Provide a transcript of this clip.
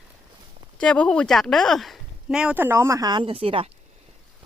เจ๊บ่ฮู้จักเด้อแนวถนอมอาหารจังซี่ล่ะ